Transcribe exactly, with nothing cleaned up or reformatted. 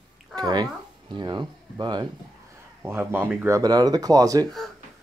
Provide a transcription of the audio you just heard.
Okay? Yeah, but we'll have Mommy grab it out of the closet.